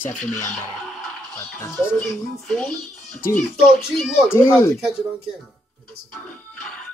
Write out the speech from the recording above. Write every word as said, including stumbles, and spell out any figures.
Except for me, I'm better. But that's better than you, fool. Dude. You thought cheat. Look, we're about to catch it on camera. This is